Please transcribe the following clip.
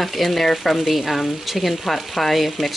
In there from the chicken pot pie mixture.